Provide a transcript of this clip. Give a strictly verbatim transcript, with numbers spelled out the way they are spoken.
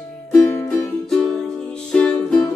谁来陪这一生？